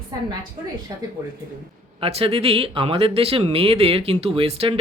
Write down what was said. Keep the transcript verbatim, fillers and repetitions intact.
And match করে এর সাথে পরে ফেলুন। আচ্ছা দিদি, আমাদের দেশে মেয়েদের কিন্তু ওয়েস্টার্ন।